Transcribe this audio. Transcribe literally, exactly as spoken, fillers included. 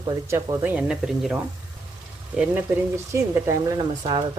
கொதிச்சா போதும், எண்ணெய் பிரிஞ்சிரும். எண்ணெய் பிரிஞ்சிருச்சு. இந்த டைமில் நம்ம சாதத்தை.